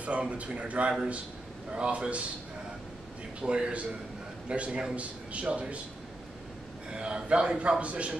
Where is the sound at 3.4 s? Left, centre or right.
Right.